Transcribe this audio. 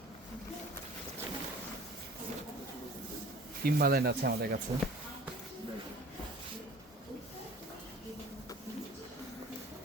টিম্বাল্যান্ড আছে আমাদের কাছে।